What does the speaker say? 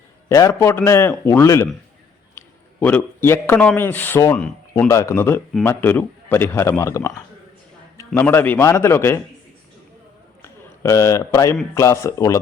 എയർപോർട്ടിന് ഉള്ളിലും ഒരു economy zone ഉണ്ടാക്കുന്നത് മറ്റൊരു പരിഹാരമാർഗമാണ്. നമ്മുടെ വിമാനത്തിലൊക്കെ പ്രൈം ക്ലാസ് ഉള്ളത്.